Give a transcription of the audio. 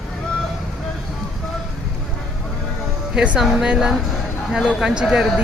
हे संमेलन, ह्या लोकांची गर्दी.